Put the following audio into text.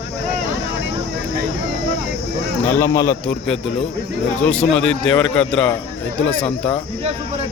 నల్లమల్ల తూర్పు ఎద్దులు. మీరు చూస్తున్నది దేవరకద్ర ఎద్దుల సంత.